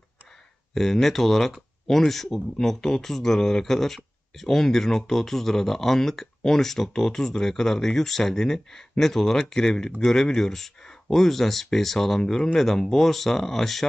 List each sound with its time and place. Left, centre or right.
0.7 s speech: centre